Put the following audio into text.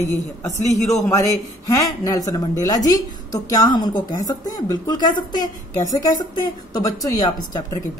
ये असली हीरो हमारे हैं नेल्सन मंडेला जी। तो क्या हम उनको कह सकते हैं? बिल्कुल कह सकते हैं। कैसे कह सकते हैं? तो बच्चों ये आप इस चैप्टर के